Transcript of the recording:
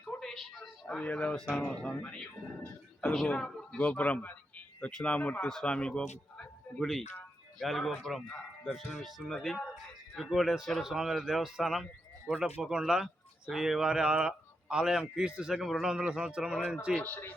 అది ఏ దేవస్థానం స్వామి? అదిగో గోపురం, దక్షిణామూర్తి స్వామి గుడి గాలి గోపురం దర్శనమిస్తున్నది. త్రికోటేశ్వర స్వామి దేవస్థానం కోటప్పకొండ శ్రీ వారి ఆలయం క్రీస్తు శకం 200 సంవత్సరం నుంచి.